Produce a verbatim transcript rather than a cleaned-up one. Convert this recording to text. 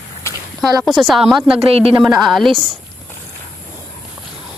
Kala ko sasama at nag-ready naman na aalis.